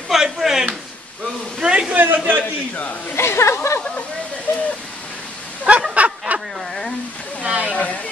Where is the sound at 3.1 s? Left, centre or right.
Left.